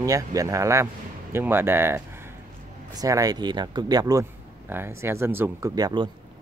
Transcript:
Nhé, biển Hà Nam. Nhưng mà để xe này thì là cực đẹp luôn. Đấy, xe dân dùng cực đẹp luôn.